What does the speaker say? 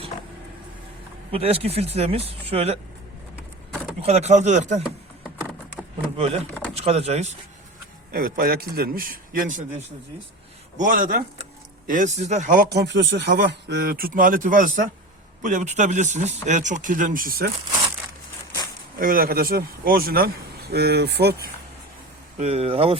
Bu da eski filtremiz. Şöyle yukarı kaldıraraktan bunu böyle çıkaracağız. Evet, bayağı kirlenmiş. Yenisini değiştireceğiz. Bu arada eğer sizde hava kompresörü, hava tutma aleti varsa buraya bir tutabilirsiniz. Eğer çok kirlenmiş ise. Evet arkadaşlar, orijinal Ford hava.